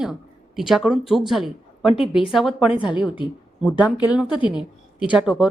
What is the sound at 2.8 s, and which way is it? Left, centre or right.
Speech, centre.